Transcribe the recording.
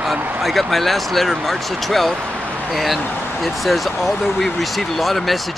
I got my last letter March the 12th, and it says, although we received a lot of messages.